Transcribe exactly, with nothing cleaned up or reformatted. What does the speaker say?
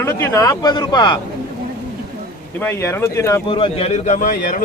இருநூத்தி நாற்பது ரூபாய். இம்மா, இருநூத்தி நாற்பது ரூபாய் கேள்வி இருக்காமா? இருநூத்தி.